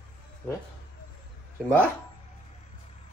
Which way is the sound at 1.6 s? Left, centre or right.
Centre.